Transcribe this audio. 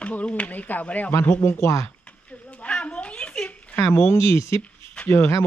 บ่รู้นาฬิกาบ่ได้เอา ประมาณ 6 โมงกว่า 5 โมง 20 5 โมง 20 5 โม